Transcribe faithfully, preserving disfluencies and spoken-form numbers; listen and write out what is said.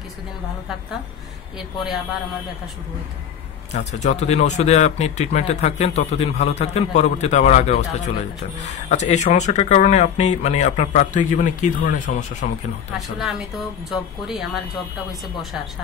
কিছুদিন ভালো থাকতাম, এরপরে আবার আমার ব্যথা শুরু হতো। আচ্ছা, যতদিন ওষুধে আপনি ট্রিটমেন্টে থাকতেন ততদিন ভালো থাকতেন, পরবর্তীতে আবার আগের অবস্থায় চলে যেতেন। আচ্ছা, এই সমস্যাটার কারণে আপনি মানে আপনার প্রাত্যহিক জীবনে কি ধরনের সমস্যার সম্মুখীন হতেন? আসলে আমি তো জব করি, আমার জবটা হয়েছে বসার।